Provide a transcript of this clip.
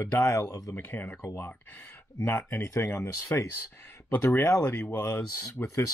The dial of the mechanical lock, not anything on this face. But the reality was, with this